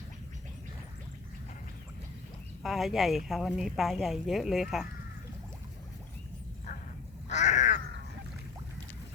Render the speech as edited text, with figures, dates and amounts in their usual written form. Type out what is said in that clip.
ปลาใหญ่ค่ะ วันนี้ปลาใหญ่เยอะเลยค่ะ